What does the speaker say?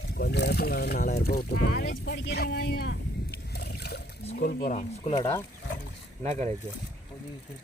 கொஞ்ச நேரத்தில் 4000 ரூபாய் விட்டுருக்காங்க. காலேஜ் படிக்கிறவங்க. ஸ்கூல் போகிறான். ஸ்கூலாடா? என்ன காலேஜ்?